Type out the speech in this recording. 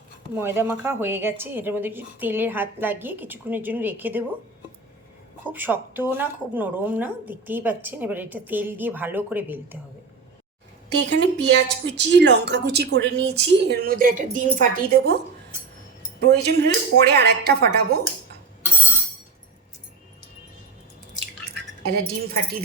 ময়দা মাখা হয়ে গেছে। এটার মধ্যে কিছু তেলের হাত লাগিয়ে কিছুক্ষণের জন্য রেখে দেবো। খুব শক্তও না, খুব নরম না, দেখতেই পাচ্ছেন। এবার এটা তেল দিয়ে ভালো করে বেলতে হবে। তো এখানে পেঁয়াজ কুচি, লঙ্কা কুচি করে নিয়েছি। এর মধ্যে একটা ডিম ফাটিয়ে দেবো, প্রয়োজন হলে পরে আর একটা ফাটাবো। একটা ডিম ফাটিয়ে।